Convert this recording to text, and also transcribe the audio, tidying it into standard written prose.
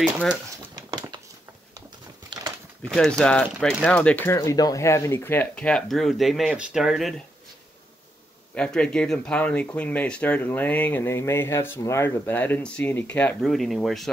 Treatment, because right now they currently don't have any capped brood. They may have started after I gave them pollen, the queen may have started laying, and they may have some larvae, but I didn't see any capped brood anywhere. So